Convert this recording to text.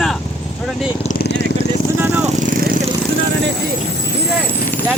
చూడండి, నేను ఎక్కడ తెస్తున్నాను, ఎక్కడ ఇస్తున్నాను అనేసి మీరే.